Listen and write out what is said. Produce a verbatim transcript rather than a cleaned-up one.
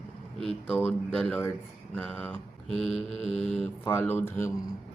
He told the Lord na he followed him.